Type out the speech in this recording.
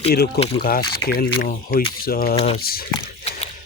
এরকম ঘাস কেন হইছস?